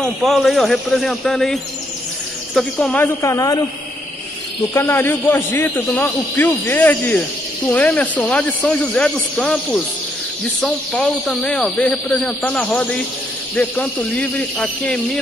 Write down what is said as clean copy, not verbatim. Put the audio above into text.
São Paulo aí, ó, representando aí. Estou aqui com mais um canário do Canarinho Gorjito, o Pio Verde, do Emerson, lá de São José dos Campos, de São Paulo também, ó, veio representar na roda aí de Canto Livre aqui em